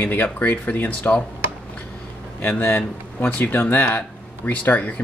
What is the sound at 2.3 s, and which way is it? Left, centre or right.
Speech, left.